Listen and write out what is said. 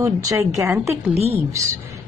Gigantic leaves.